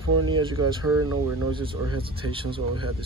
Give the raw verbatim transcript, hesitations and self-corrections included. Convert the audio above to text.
As you guys heard, no weird noises or hesitations while we had this.